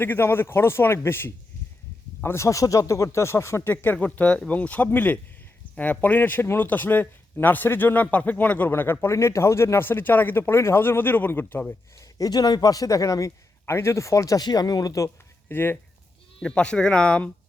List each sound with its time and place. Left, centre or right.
0.0 s speech: left
3.7 s speech: left
11.9 s a man's voice: left
14.4 s speech: left
15.4 s speech: left
16.4 s speech: centre